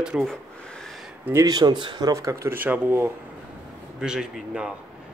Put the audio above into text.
Nie licząc rowka, który trzeba było wyrzeźbić na